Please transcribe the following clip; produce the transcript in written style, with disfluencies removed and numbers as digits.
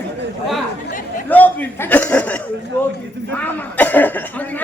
Low BP. ஆமா.